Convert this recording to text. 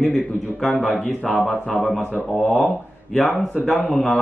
Ini ditujukan bagi sahabat-sahabat Master Ong yang sedang mengalami